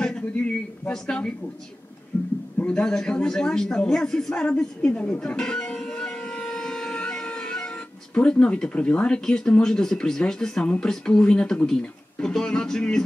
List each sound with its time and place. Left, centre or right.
0.0 s a sound: centre
0.4 s speech: left
2.1 s a man's voice: left
2.6 s speech: centre